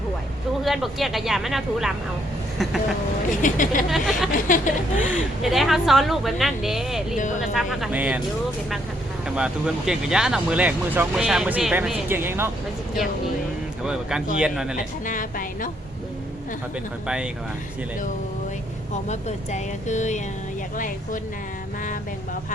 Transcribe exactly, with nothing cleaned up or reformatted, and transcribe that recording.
ถ้วย ถูเฮือนบ่เกี้ยงกะยามันเอาถูลำเอา โดย จะได้เฮาซ้อนลูกแบบนั้นเด้ลิ้นโทรศัพท์เฮาก็ให้ลิ้นอยู่เป็นบางครั้ง คำว่าทุกคนบ่เก่งก็ยะเนาะมือแรกมือสองมือสามมือสี่ไปมันสิเก่งเองเนาะ มันสิเกี่ยงเอง อืมเขาว่าการเรียนว่านั่นแหละ พัฒนาไปเนาะ ค่อยเป็นค่อยไปเขาว่าซี่แหละ โดยออกมาเปิดใจก็คือเอ่ออยากไล่คนน่ะมาแบ่งเบาภา